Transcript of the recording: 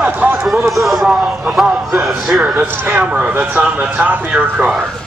Talk a little bit about this here, this camera that's on the top of your car.